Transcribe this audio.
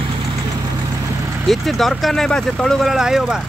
କିଛି ଦରକାର ନାହିଁ ବା, ସେ ତଳୁ ଗଲାବେଳେ ଆଇବ ବା।